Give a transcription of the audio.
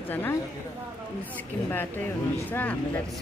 जना सिक्किमबाटै हुनुहुन्छ। हामीलाई।